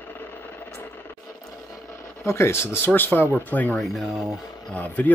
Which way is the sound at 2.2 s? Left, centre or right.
Left.